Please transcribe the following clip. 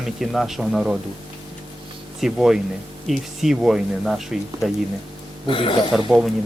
Пам'яті нашого народу ці воїни і всі воїни нашої країни будуть закарбовані.